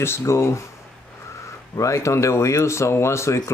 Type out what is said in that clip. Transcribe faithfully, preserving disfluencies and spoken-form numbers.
Just go right on the wheel, so once we